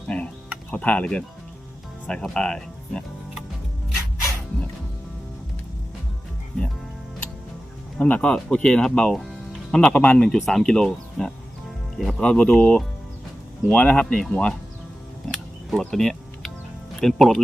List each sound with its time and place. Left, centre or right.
0.1 s a sound: centre
0.7 s speech: centre
7.9 s speech: centre
10.2 s speech: centre
15.8 s a sound: centre
17.0 s speech: centre